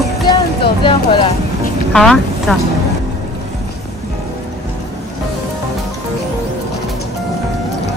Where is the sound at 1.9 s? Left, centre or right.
Centre.